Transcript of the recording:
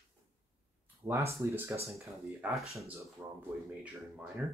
Lastly, discussing kind of the actions of rhomboid major and minor.